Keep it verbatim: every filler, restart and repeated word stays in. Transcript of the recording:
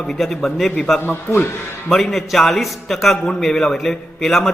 વિદ્યાર્થી બંને વિભાગમાં કુલ મળીને ચાલીસ ટકા ગુણ મેળવેલા હોય, એટલે પેલામાં.